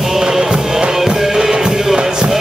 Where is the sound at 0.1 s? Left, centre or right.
Centre.